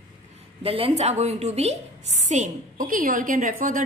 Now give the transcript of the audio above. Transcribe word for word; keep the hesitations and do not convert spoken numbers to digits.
The lengths are going to be same. Okay, you all can refer the